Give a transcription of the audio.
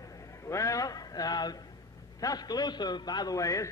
Well, Tuscaloosa, by the way, is